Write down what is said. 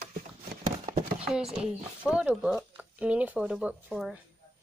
Here's a photo book, mini photo book for